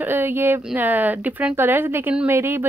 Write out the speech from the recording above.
ये different colours, लेकिन मेरी।